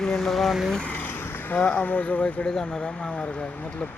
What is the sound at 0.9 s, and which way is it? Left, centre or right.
Vehicle, left.